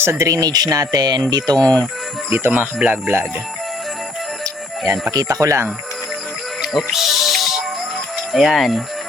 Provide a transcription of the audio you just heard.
Sa drainage natin dito mga vlog. Ayan, pakita ko lang. Oops. Ayan.